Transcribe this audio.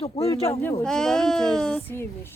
Benim annem o civarın terzisiymiş.